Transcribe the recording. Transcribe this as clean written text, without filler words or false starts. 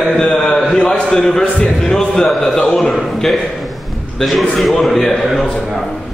And he likes the university and he knows the owner, okay? The GUC owner, yeah, he knows him.